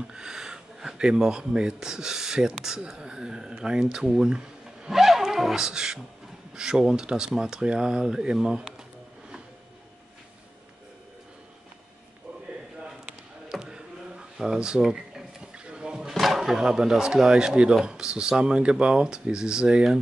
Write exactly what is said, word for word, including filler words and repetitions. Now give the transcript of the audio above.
Immer mit Fett reintun. Das schont das Material immer. Also wir haben das gleich wieder zusammengebaut, wie Sie sehen.